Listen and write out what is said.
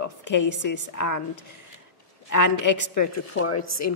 Of cases and expert reports in.